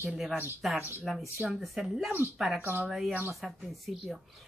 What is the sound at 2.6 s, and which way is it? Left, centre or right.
Speech, right.